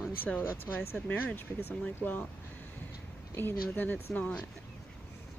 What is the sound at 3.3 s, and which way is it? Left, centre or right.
Speech, left.